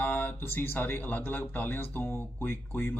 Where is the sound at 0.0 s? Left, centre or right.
Left.